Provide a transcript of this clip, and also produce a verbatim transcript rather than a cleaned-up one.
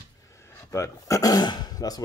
But that's what.